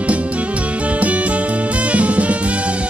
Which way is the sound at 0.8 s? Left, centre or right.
Right.